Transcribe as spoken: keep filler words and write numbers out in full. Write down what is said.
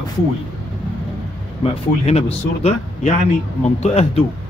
مقفول، مقفول هنا بالسور ده، يعني منطقة هدوء.